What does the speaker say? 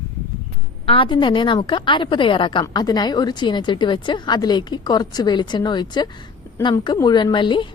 ആദ്യം തന്നെ നമുക്ക് അരപ്പ് തയ്യാറാക്കാം. അതിനായി ഒരു ചീനച്ചട്ടി വെച്ച് അതിലേക്ക് കുറച്ച് വെളിച്ചെണ്ണ ഒഴിച്ച് നമുക്ക് മുഴുവൻ മല്ലി